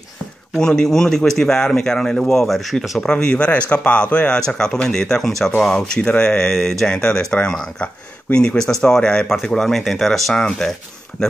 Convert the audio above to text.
Uno di questi vermi che era nelle uova è riuscito a sopravvivere, è scappato e ha cercato vendetta e ha cominciato a uccidere gente a destra e a manca. Quindi questa storia è particolarmente interessante dal